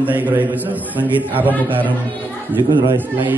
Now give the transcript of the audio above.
दाइको रहेको छ। सङ्गीत आभा मुकारमज्यूको र यसलाई।